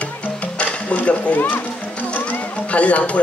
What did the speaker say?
มึงกับกู หันหลังคน